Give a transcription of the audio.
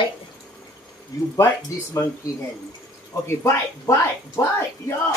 You bite this monkey hand. Okay, bite, bite, bite. Yeah.